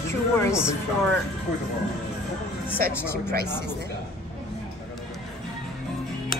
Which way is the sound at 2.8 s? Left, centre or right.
Right.